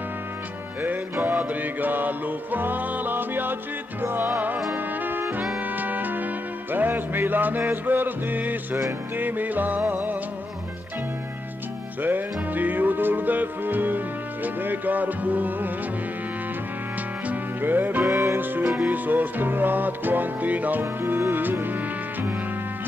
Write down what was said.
E el madrigal lo fa la mia città. Vès milanes, Verdì, senti Milan, senti i udur de füm e de carbun, che ven sü di sò strad quand in autün